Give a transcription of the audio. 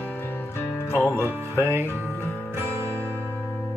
On the pain.